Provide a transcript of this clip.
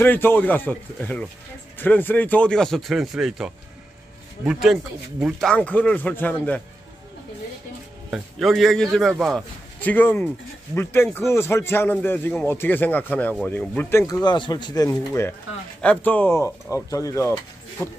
Translator 어디 갔어? Hello. Translator 어디 갔어? Translator. 물탱크를 설치하는데 여기 얘기 좀 해봐. 지금 물탱크 설치하는데 지금 어떻게 생각하냐고. 지금 물탱크가 설치된 후에 after 저기 저 put.